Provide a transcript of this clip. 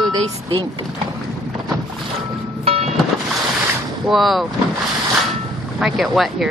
They stink. Whoa. Might get wet here.